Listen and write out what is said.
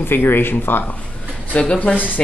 Configuration file. So a good place to save.